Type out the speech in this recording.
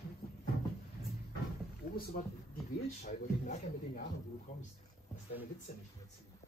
Oben ist sowas die Wählscheibe und ich merke ja mit den Jahren, wo du kommst, dass deine Witze nicht mehr ziehen.